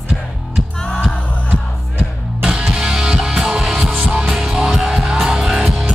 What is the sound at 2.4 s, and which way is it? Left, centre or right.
Music, centre.